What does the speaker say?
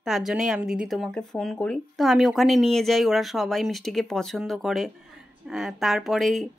তার জন্যেই আমি দিদি তোমাকে ফোন করি। তো আমি ওখানে নিয়ে যাই, ওরা সবাই মিষ্টিকে পছন্দ করে। তারপরেই।